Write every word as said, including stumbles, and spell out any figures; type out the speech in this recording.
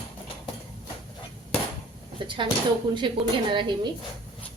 तर छान चौकून शेकून घेणार आहे मी.